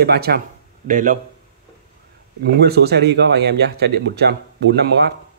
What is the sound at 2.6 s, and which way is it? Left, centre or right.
Speech, right.